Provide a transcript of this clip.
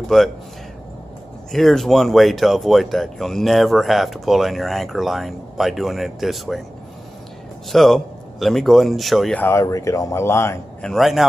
But here's one way to avoid that. You'll never have to pull in your anchor line by doing it this way. So let me go ahead and show you how I rig it on my line. And right now